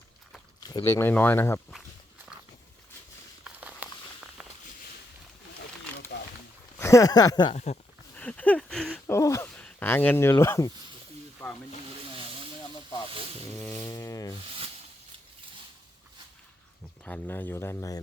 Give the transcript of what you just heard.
เล็กๆน้อยๆนะครับ โอ้หาเงินอยู่ลุง พี่ฝากมันอยู่ได้ไงไม่เอามาฝากผม พันนะอยู่ด้านใน